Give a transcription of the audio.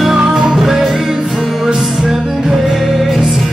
Pray for 7 days.